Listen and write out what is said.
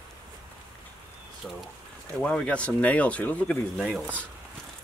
So, hey, wow, we got some nails here. Let's look at these nails.